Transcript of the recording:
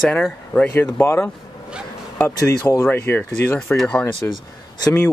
Center, right here at the bottom, up to these holes right here, because these are for your harnesses. Some of you